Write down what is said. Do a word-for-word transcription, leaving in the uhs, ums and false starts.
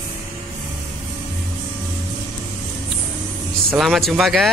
Selamat jumpa guys.